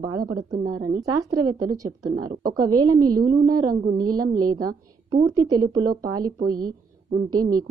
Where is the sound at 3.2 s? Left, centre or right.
Centre.